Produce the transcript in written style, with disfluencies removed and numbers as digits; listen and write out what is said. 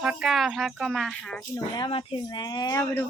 พระเก้าพระก็มาหาพี่หนูแล้วมาถึงแล้วไปดู